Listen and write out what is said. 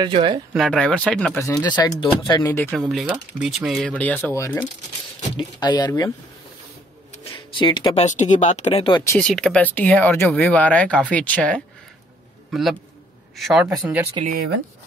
जो है ना ड्राइवर साइड ना पैसेंजर साइड, दोनों साइड नहीं देखने को मिलेगा। बीच में ये बढ़िया सा ORVM, IRVM। Seat capacity की बात करें तो अच्छी सीट कैपेसिटी है और जो वेव आ रहा है काफ़ी अच्छा है, मतलब शॉर्ट पैसेंजर्स के लिए इवन।